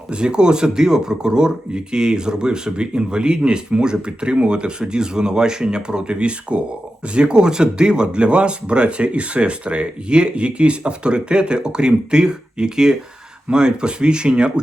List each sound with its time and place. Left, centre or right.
0.1 s speech: right